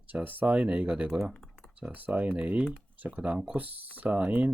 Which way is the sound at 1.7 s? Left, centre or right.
Right.